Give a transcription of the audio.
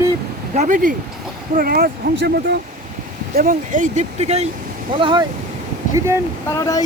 Gravity পুরো রাজহংসের মতো, এবং এই দ্বীপটিকেই বলা হয় হিডেন প্যারাডাইস।